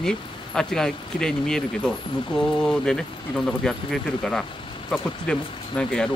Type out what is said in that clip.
にあっちが綺麗に見えるけど、向こうでね、いろんなことやってくれてるから、こっちでも何かやろう。